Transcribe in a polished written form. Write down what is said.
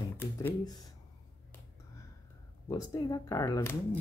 43. Gostei da Carla, viu?